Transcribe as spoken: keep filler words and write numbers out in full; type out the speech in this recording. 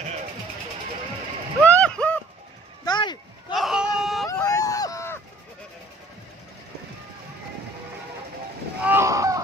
दाइ।